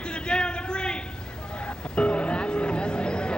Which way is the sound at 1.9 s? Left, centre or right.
Left.